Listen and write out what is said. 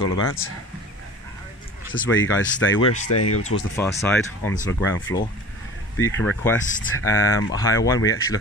All about. So this is where you guys stay. We're staying over towards the far side on the sort of ground floor, but you can request a higher one. We actually look